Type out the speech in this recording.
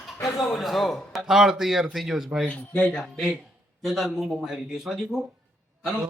જો થાળ તૈયાર થઈ ગયો છે ભાઈ. બે જા, બે જા. જો તાર મોમો આવી ગયો છો દીકુ. હાલો.